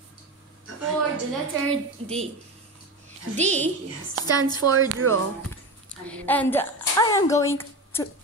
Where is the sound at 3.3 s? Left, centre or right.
Centre.